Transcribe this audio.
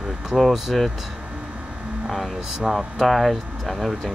We close it, and it's now tight and everything.